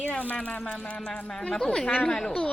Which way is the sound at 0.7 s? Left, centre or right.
Centre.